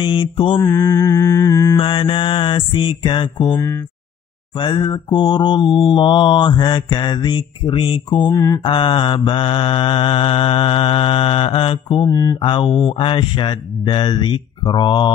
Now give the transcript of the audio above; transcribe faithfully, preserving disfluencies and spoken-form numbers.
مناسككم فاذكروا الله كذكركم آباءكم أو أشد ذكرا.